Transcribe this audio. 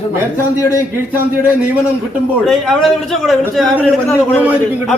മേൽശാന്തിയുടെയും കീഴ്ശാന്തിയുടെയും നിയമനം കിട്ടുമ്പോൾ അവിടെ വിളിച്ചോ കൂടെ വിളിച്ച്. വലിയ ഗുണമായിരിക്കും കിട്ടുന്നത്.